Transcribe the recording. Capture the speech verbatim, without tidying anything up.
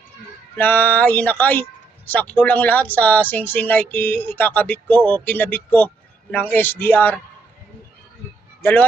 na inakay. Sakto lang lahat sa singsing na iki- ikakabit ko o kinabit ko ng S D R. Dalawa.